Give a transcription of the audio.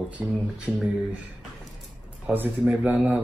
Kim Hazreti Mevlana.